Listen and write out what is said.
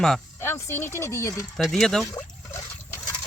মা? এখন চিনি টিনি দিয়ে দিই। তা দিয়ে দাও।